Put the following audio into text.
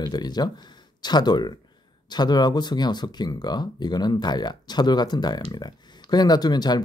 들이죠. 차돌하고 석영하고 섞인 거, 이거는 다이아, 차돌 같은 다이아입니다. 그냥 놔두면 잘.